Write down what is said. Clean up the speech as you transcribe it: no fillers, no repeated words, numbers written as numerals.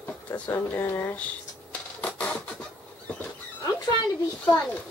That's what I'm doing, Ash. I'm trying to be funny.